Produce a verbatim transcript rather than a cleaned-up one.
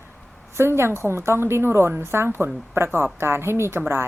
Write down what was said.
ซึ่งยังคงต้องดิ้นรนสร้างผลประกอบการให้มีกำไร